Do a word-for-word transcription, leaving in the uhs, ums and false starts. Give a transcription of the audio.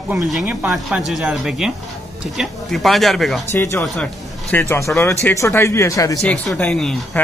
आपको मिल जाएंगे पाँच पाँच हजार रुपए के, ठीक है। पाँच हजार रुपए का, छह चौसठ, छह चौसठ और छह एक सौ अट्ठाईस भी है शायद, छह एक सौ अट्ठाईस नहीं है।